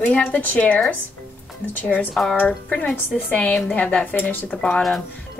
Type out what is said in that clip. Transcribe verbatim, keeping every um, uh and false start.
We have the chairs. The chairs are pretty much the same. They have that finish at the bottom.